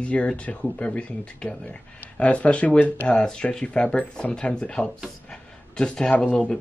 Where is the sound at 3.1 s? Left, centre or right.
Centre.